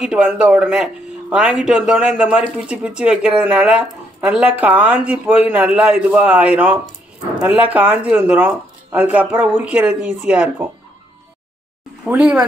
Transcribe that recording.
வாங்கிட்டு வந்த உடனே இந்த மாதிரி பிச்சு பிச்சு வைக்கிறதுனால நல்லா காஞ்சி போய் நல்லா இதுவாக ஆயிரும், நல்லா காஞ்சி வந்துடும். அதுக்கப்புறம் உரிக்கிறதுக்கு ஈஸியாக இருக்கும். புளி.